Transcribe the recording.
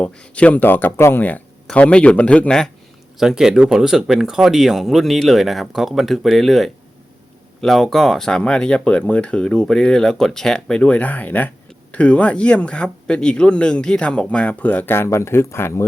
เชื่อมต่อกับกล้องเนี่ยเขาไม่หยุดบันทึกนะ สังเกตดูผมรู้สึกเป็นข้อดีของรุ่นนี้เลยนะครับเขาก็บันทึกไปเรื่อยๆ เราก็สามารถที่จะเปิดมือถือดูไปเรื่อยๆแล้วกดแชะไปด้วยได้นะ ถือว่าเยี่ยมครับ เป็นอีกรุ่นหนึ่งที่ทำออกมาเผื่อการบันทึกผ่านมือ